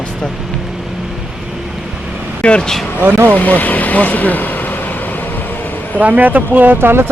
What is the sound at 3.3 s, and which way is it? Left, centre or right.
Speech, left.